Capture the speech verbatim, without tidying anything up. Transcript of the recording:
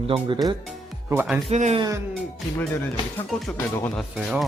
검정 그릇, 그리고 안 쓰는 기물들은 여기 창고 쪽에 넣어놨어요.